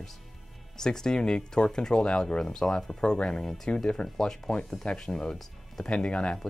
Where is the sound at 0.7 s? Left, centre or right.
Centre.